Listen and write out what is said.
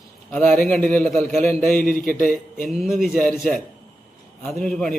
അതാരും കണ്ടില്ലല്ലോ, തൽക്കാലം എന്റെ കയ്യിലിരിക്കട്ടെ എന്ന് വിചാരിച്ചാൽ അതിനൊരു പണി.